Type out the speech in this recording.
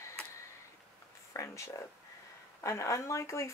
Friendship. An unlikely